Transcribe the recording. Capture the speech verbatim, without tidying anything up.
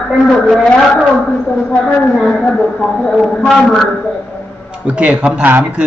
เป็นบุตรแล้วพระองค์จึงทรงใช้พระวิญญาณพระบุตรของพระองค์เข้ามาในใจของเรา โอเคคำถามคือ